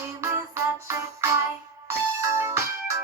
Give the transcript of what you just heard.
Зачекай.